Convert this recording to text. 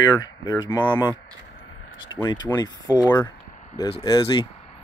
There's Mama. It's 2024. There's Ezzie.